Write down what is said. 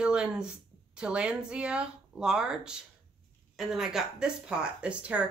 Tillandsia large. And then I got this pot, this